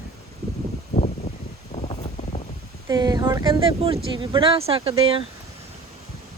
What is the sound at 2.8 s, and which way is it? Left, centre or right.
Speech, centre.